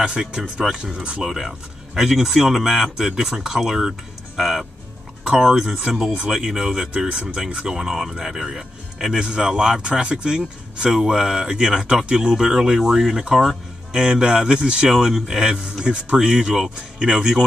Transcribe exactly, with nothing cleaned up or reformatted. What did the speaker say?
Traffic constructions and slowdowns. As you can see on the map, the different colored uh, cars and symbols let you know that there's some things going on in that area. And this is a live traffic thing. So uh, again, I talked to you a little bit earlier where you're in the car, and uh, this is showing, as is per usual, you know, if you're going